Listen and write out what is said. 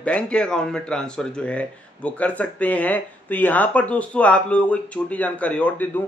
Bank के account में transfer जो है वो कर सकते हैं। तो यहाँ पर दोस्तों आप लोगों को एक छोटी जानकारी और दे दूं।